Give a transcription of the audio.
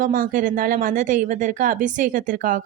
இருந்தாலும் அந்த தெய்வத்திற்கு அபிஷேகத்திற்காக.